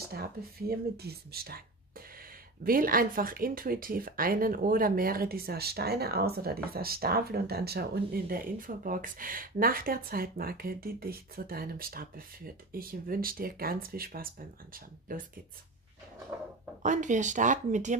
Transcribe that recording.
Stapel 4 mit diesem Stein. Wähl einfach intuitiv einen oder mehrere dieser Steine aus oder dieser Stapel und dann schau unten in der Infobox nach der Zeitmarke, die dich zu deinem Stapel führt. Ich wünsche dir ganz viel Spaß beim Anschauen. Los geht's! Und wir starten mit dir.